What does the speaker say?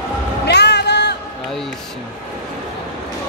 Bravo! Bravissimo.